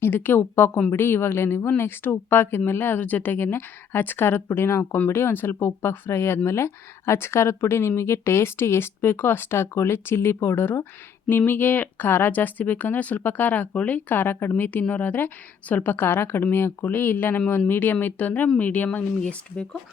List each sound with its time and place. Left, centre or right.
0.0 s speech: left